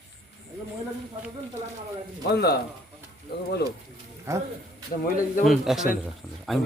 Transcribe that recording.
বন্দা, তোকে বলো। হ্যাঁ, মহিলা দিতে বলো। একসঙ্গে আমি।